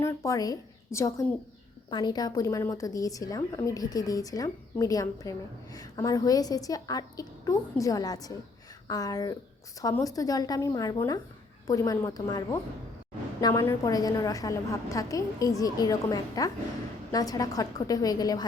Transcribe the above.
পরে যখন পানিটা পরিমাণ মতো দিয়েছিলাম, আমি ঢেকে দিয়েছিলাম মিডিয়াম ফ্লেমে। আমার হয়ে এসেছে, আর একটু জল আছে, আর সমস্ত জলটা আমি মারবো না, পরিমাণ মতো মারবো। নামানোর পরে যেন রসালো ভাব থাকে, এই যে এরকম একটা, না ছাড়া খটখটে হয়ে গেলে।